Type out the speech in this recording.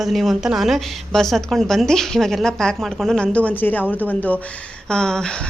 ನೀವು ಅಂತ ನಾನು ಬಸ್ ಹತ್ಕೊಂಡು ಬಂದು ಇವಾಗೆಲ್ಲ ಪ್ಯಾಕ್ ಮಾಡಿಕೊಂಡು ನಂದು ಒಂದು ಸೀರೆ, ಅವ್ರದ್ದು ಒಂದು.